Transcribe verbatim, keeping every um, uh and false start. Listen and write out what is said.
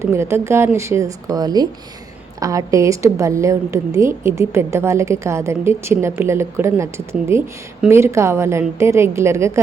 కొత్తిమీరతో గార్నిష్ చేసుకోవాలి. ఆ టేస్ట్ భలే ఉంటుంది. ఇది పెద్దవాళ్ళకే కాదండి, చిన్నపిల్లలకు కూడా నచ్చుతుంది. మీరు కావాలంటే రెగ్యులర్గా.